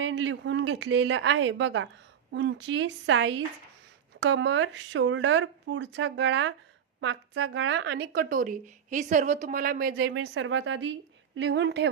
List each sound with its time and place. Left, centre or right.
0.0 s speech: right
10.1 s speech: right